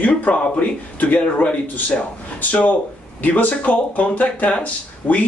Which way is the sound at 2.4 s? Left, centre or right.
Left.